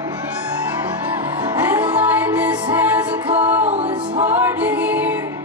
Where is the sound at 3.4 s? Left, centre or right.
Centre.